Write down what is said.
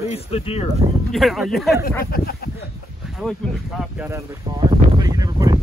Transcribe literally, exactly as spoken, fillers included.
Release the deer. Yeah, yeah. I like when the cop got out of the car, but he never put it.